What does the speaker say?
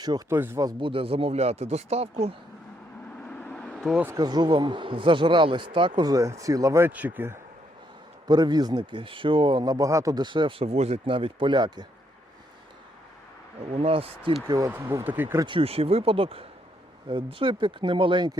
Якщо хтось з вас буде замовляти доставку, то скажу вам, зажрались так уже ці лаветчики, перевізники, що набагато дешевше возять навіть поляки. У нас тільки от був такий кричущий випадок. Джипік немаленький.